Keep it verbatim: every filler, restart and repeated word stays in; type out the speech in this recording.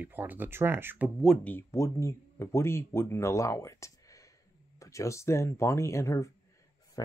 Be part of the trash, but Woody, Woody, Woody wouldn't allow it. But just then, Bonnie and her